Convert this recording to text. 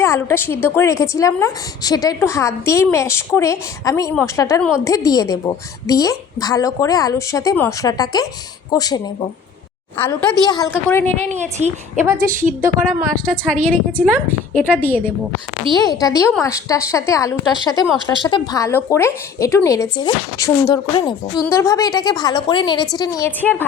আলুটা সিদ্ধ করে রেখেছিলাম না, সেটা একটু হাত দিয়েই ম্যাশ করে আমি মশলাটার মধ্যে দিয়ে দেব। দিয়ে ভালো করে আলুর সাথে মশলাটাকে কষে নেব। আলুটা দিয়ে হালকা করে নেড়ে নিয়েছি। এবার যে সিদ্ধ করা মাছটা ছাড়িয়ে রেখেছিলাম এটা দিয়ে দেব। দিয়ে এটা দিয়েও মাছটার সাথে আলুটার সাথে মশলার সাথে ভালো করে একটু নেড়ে চেড়ে সুন্দর করে নেব। সুন্দরভাবে এটাকে ভালো করে নেড়ে চেড়ে নিয়েছি আর।